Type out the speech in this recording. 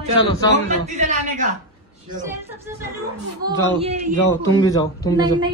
चलो सामने जाओ। मोमबत्ती जलाने का। सबसे पहले वो जाओ जाओ, तुम भी जाओ, तुम भी जाओ। नहीं।